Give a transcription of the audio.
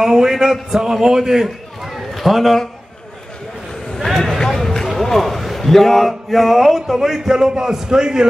Auhinnad samamoodi. Hanna. Ja autovõitja lubas kõigile.